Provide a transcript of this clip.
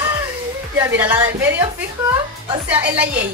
Ya, mira, la del medio fijo, o sea, es la Yeye.